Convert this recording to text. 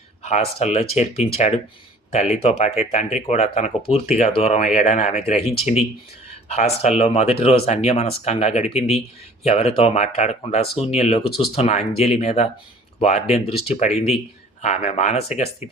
హాస్టల్లో చేర్పించాడు. తల్లితో పాటే తండ్రి కూడా తనకు పూర్తిగా దూరం అయ్యాడని ఆమె గ్రహించింది. హాస్టల్లో మొదటి రోజు అన్యమనస్కంగా గడిపింది. ఎవరితో మాట్లాడకుండా శూన్యంలోకి చూస్తున్న అంజలి మీద వార్డెన్ దృష్టి పడింది. ఆమె మానసిక స్థితి.